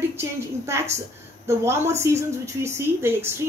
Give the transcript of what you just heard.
Change impacts the warmer seasons which we see, the extreme.